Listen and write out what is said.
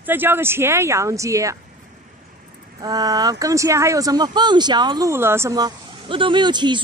这叫个前阳街。跟前还有什么凤翔路了什么，我都没有听说。